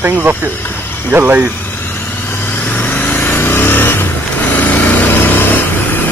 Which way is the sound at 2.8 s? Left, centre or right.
Left.